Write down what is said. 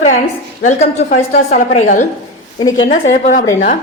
Friends, welcome to 5 star சலப்பறைகள். இன்றைக்கி என்ன செய்ய போகிறோம் அப்படின்னா,